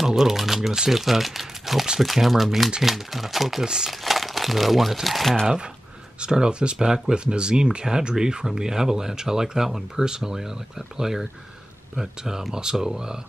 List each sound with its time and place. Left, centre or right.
0.0 s speech: centre
3.6 s speech: centre
4.0 s crumpling: centre
5.0 s speech: centre
6.2 s speech: right